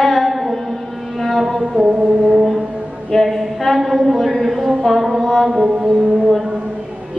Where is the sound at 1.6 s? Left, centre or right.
Right.